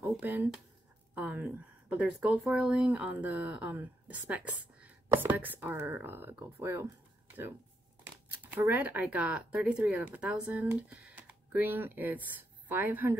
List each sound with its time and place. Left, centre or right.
0.0 s speech: centre
8.5 s speech: centre